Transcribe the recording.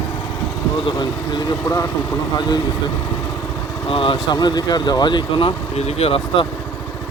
ও দেখেন, এদিকে পুরা সম্পূর্ণ কাজ হয়ে গেছে। সামনের দিকে আর যাওয়া যেত না, এদিকে রাস্তা।